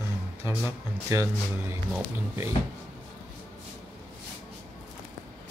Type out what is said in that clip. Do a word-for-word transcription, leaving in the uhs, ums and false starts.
Tháo lắp bằng trên mười một đơn vị.